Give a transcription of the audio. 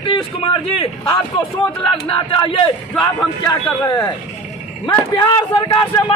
नीतीश कुमार जी, आपको सोच लेना चाहिए जो आप हम क्या कर रहे हैं। मैं बिहार सरकार से।